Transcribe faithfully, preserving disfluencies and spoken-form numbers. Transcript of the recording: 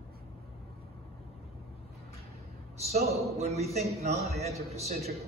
So, when we think non-anthropocentric